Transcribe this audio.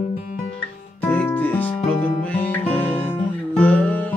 Take this broken wing and learn.